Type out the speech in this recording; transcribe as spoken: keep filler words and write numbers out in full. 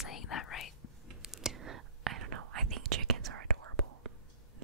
Saying that right. I don't know. I think chickens are adorable.